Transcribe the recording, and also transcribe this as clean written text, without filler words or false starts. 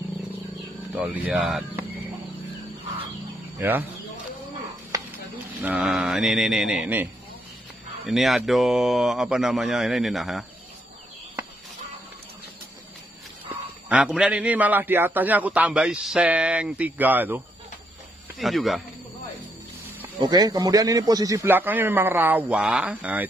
Kita lihat. Ya. Nah, ini. Ini ada apa namanya? Ini nah ya. Nah, kemudian ini malah di atasnya aku tambahi seng 3 itu. Ini juga. Oke, kemudian ini posisi belakangnya memang rawa. Nah,